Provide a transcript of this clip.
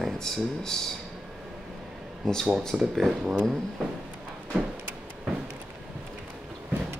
Appliances. Let's walk to the bedroom.